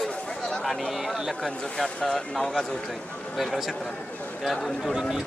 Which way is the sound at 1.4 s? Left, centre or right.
Centre.